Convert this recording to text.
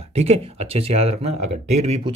ठीक है, अच्छे से याद रखना। अगर डेट भी पूछे।